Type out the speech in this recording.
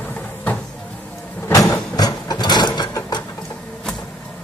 (no speech)